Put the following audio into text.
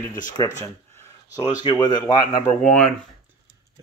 The description. So let's get with it. Lot number one.